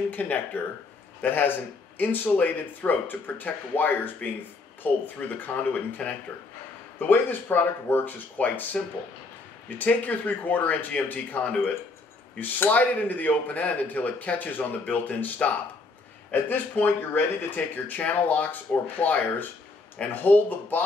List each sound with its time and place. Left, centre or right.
0.1 s speech: left